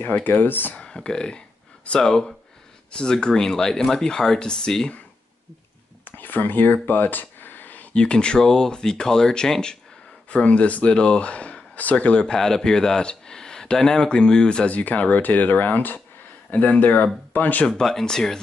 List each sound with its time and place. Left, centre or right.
0.0 s speech: left
0.7 s speech: centre
6.0 s a sound: left
7.9 s speech: centre
10.3 s speech: left
14.7 s speech: left
17.6 s speech: centre